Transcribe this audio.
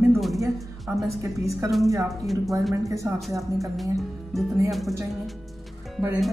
में धो लिया। अब मैं इसके पीस करूँगी, आपकी रिक्वायरमेंट के हिसाब से आपने करनी है, जितने आपको चाहिए। बड़े।